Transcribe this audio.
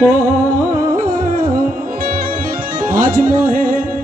ओ आज मोहे।